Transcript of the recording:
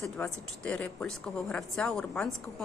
24 польського гравця Урбанського.